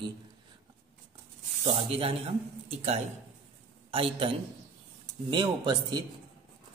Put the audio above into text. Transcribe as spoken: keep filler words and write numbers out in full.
तो आगे जाने हम, इकाई आयतन में उपस्थित।